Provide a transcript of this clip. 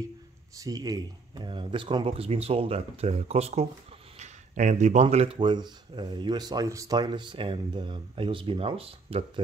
This Chromebook is being sold at Costco, and they bundle it with USI stylus and a USB mouse that